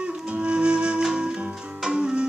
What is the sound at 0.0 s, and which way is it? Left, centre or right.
Music, right.